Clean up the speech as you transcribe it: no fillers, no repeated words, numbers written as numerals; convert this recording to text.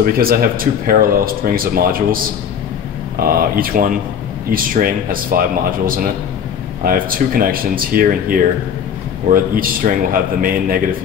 Because I have two parallel strings of modules, each string has 5 modules in it. I have two connections here and here, where each string will have the main negative.